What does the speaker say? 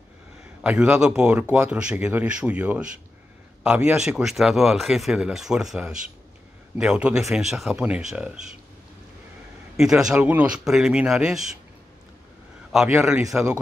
Ayudado por cuatro seguidores suyos, había secuestrado al jefe de las fuerzas de autodefensa japonesas. Y tras algunos preliminares, había realizado